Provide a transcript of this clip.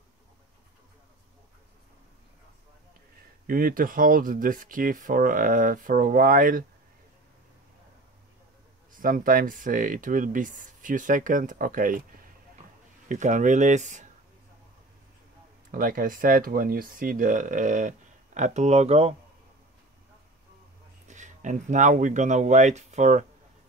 You need to hold this key for a while. Sometimes it will be few seconds. Okay, you can release. Like I said, when you see the Apple logo. And now we're gonna wait for